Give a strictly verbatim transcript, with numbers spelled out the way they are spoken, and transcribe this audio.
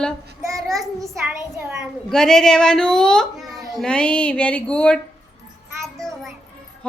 દરરોજ નિશાળે જવાનું. ઘરે રહેવાનું નહીં. Very good. આ તો.